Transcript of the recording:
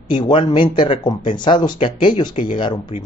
igualmente recompensados que aquellos que llegaron primero.